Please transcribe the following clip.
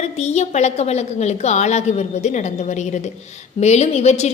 தீய பழக்க வழக்கங்களுக்கு ஆளாகி வருவது நடந்து வருகிறது. மேலும் இவற்றிற்கு.